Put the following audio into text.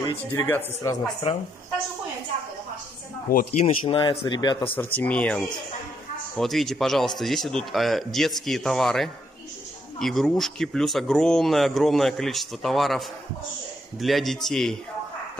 Видите, делегации с разных стран. Вот, и начинается, ребята, ассортимент. Вот видите, пожалуйста, здесь идут детские товары, игрушки, плюс огромное-огромное количество товаров для детей.